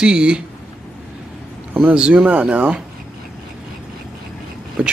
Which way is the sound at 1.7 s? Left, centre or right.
Right.